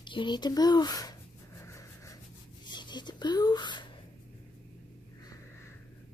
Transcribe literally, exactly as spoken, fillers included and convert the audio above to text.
You need to move. You need to move.